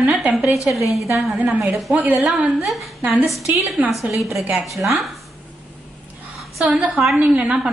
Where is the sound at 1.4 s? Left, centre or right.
Right.